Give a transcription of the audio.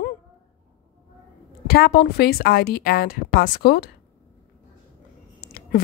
Tap on Face ID and passcode.